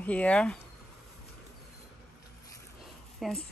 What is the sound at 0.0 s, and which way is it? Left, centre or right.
Speech, centre.